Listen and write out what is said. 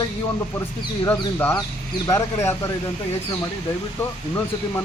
ಈ ಒಂದು ಪರಿಸ್ಥಿತಿ ಇರೋದ್ರಿಂದ ಇನ್ನು ಬೇರೆ ಕಡೆ ಯಾವ ಥರ ಇದೆ ಅಂತ ಯೋಚನೆ ಮಾಡಿ. ದಯವಿಟ್ಟು ಇನ್ನೊಂದು ಸತಿ.